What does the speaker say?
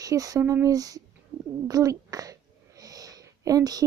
His surname is Glik, and he